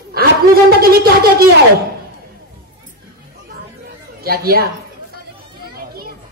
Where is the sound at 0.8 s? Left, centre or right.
Right.